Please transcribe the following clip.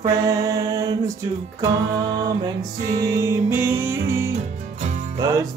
Friends to come and see me, 'cause